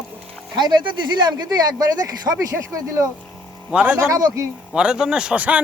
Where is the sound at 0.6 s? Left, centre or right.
Right.